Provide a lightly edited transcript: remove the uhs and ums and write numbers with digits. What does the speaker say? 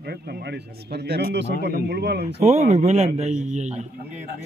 ಪ್ರಯತ್ನ ಮಾಡಿ ಸರ್. ಇನ್ನೊಂದು ಸ್ವಲ್ಪ ನಮ್ಮ ಮುಳಬಾಗಿಲು.